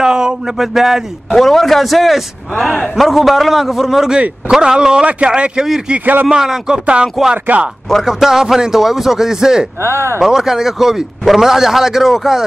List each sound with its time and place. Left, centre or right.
0.0 s a man's voice: centre
1.3 s a man's voice: centre
5.9 s a man's voice: right
6.2 s a man's voice: centre
7.4 s speech: right
8.0 s a man's voice: centre